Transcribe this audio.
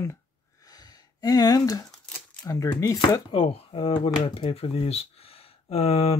And underneath it, oh, what did I pay for these?